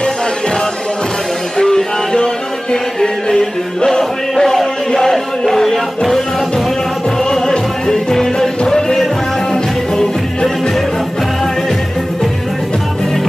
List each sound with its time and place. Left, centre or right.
1.6 s music: left
7.2 s music: centre